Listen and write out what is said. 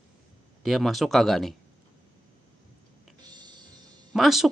Dia masuk kagak nih? Masuk.